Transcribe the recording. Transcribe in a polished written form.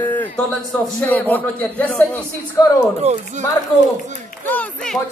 Tohle to vše je v hodnotě 10 000 korun. Marku, pojď.